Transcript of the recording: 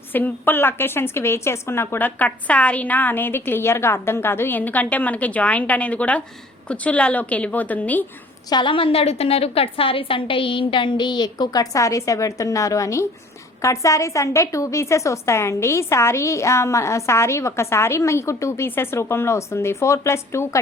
Simple అకేషన్స్కి wear చేసుకున్నా కూడా cut శారీనా అనేది క్లియర్గా అర్థం కాదు. ఎందుకంటే మనకి జాయింట్ అనేది కూడా కుచ్చుళ్ళలోకి వెళ్ళిపోతుంది. చాలామంది అడుగుతున్నారు, కట్ శారీస్ అంటే ఏంటండి, ఎక్కువ కట్ శారీసే పెడుతున్నారు అని. కట్ శారీస్ అంటే టూ పీసెస్ వస్తాయండి. శారీ ఒక శారీ మీకు టూ పీసెస్ రూపంలో వస్తుంది. 4+2.